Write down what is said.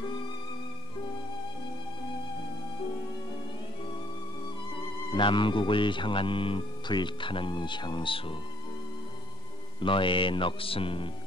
남국을 향한 불타는 향수, 너의 넋은.